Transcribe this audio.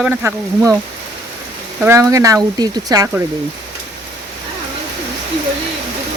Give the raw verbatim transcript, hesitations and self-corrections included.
না, থাকো, ঘুমাও। তারপরে আমাকে না উঠি একটু চা করে দেই।